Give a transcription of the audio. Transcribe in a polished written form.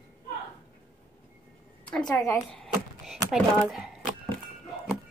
I'm sorry, guys. My dog.